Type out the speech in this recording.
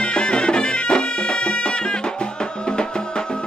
(no speech)